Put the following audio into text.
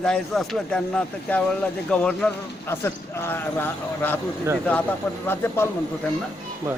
जायचं असलं त्यांना तर त्यावेळेला जे गव्हर्नर असत राहत होते तिथं, आता आपण राज्यपाल म्हणतो त्यांना.